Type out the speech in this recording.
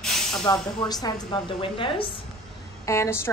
Above the horse heads, above the windows, and a